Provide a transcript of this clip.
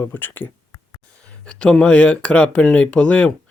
Коробочки. Хто має крапельний полив,